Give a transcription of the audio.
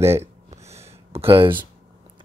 That because.